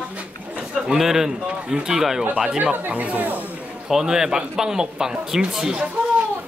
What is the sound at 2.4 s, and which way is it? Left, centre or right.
Speech, right.